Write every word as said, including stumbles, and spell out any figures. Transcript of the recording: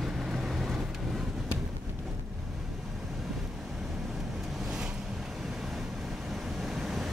(no speech)